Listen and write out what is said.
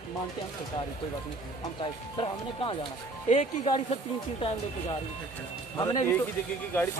मानते हैं हम सरकारी, कोई बात नहीं, हम प्राइवेट, सर हमने कहाँ जाना? एक ही गाड़ी सर 3-3 टाइम लेके जा रही है। हमने भी एक ही जगह की गाड़ी।